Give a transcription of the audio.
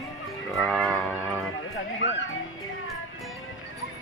Wow.